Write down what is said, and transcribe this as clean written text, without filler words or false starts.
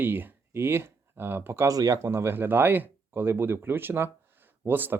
І покажу, як вона виглядає, коли буде включена. Ось.